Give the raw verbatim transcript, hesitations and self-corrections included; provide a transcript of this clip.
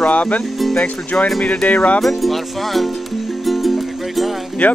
Robin. Thanks for joining me today, Robin. A lot of fun. Having a great time. Yep.